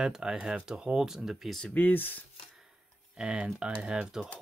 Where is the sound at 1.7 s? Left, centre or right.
Left.